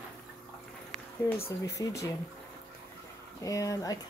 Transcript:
Here's the refugium. And I